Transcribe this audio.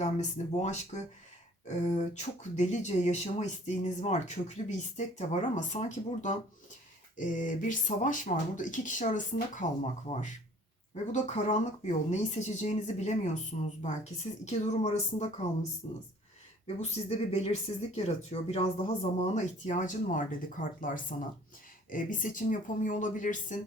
Bu aşkı çok delice yaşama isteğiniz var. Köklü bir istek de var ama sanki burada bir savaş var. Burada iki kişi arasında kalmak var. Ve bu da karanlık bir yol. Neyi seçeceğinizi bilemiyorsunuz belki. Siz iki durum arasında kalmışsınız. Ve bu sizde bir belirsizlik yaratıyor. Biraz daha zamana ihtiyacın var dedi kartlar sana. Bir seçim yapamıyor olabilirsin.